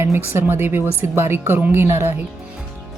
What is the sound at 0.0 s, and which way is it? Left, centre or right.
Speech, right.